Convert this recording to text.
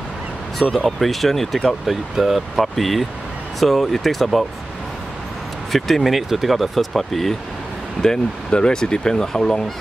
So the operation, you take out the puppy. So it takes about 15 minutes to take out the first puppy. Then the rest, it depends on how long.